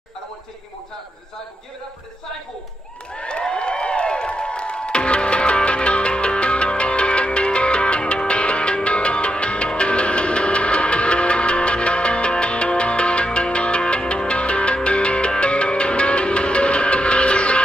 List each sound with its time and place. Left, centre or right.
3.2 s music: left